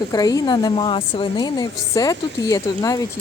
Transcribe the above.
Україна, нема свинини, все тут є. Тут навіть